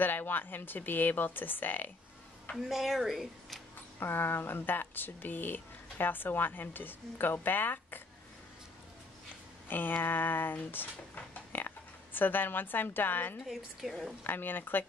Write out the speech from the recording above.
That I want him to be able to say. Mary. And that should be, I also want him to go back, and yeah. So then once I'm done, Tapes, Karen. I'm going to click